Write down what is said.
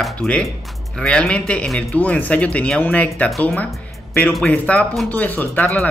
Capturé. Realmente en el tubo de ensayo tenía una Ectatomma, pero pues estaba a punto de soltarla, la